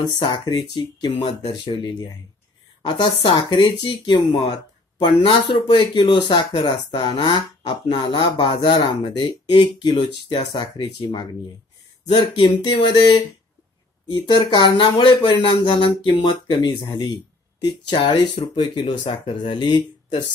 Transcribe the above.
साखरेची किंमत दर्शवलेली आहे. आता साखरेची किंमत 50 रुपये किलो साखर असताना आपणाला बाजारामध्ये 1 किलोची त्या साखरेची मागणी आहे. जर किमतीमध्ये इतर कारणामुळे परिणाम झाला आणि किंमत कमी झाली, ती 40 रुपये किलो साखर झाली, तर.